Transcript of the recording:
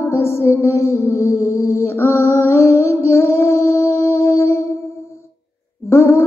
वापस नहीं आएंगे।